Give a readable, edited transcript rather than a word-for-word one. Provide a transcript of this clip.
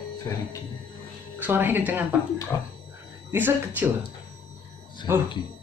Saya Ricky. Suaranya kencengan, Pak. Oh. Ini saya kecil loh. Saya Ricky.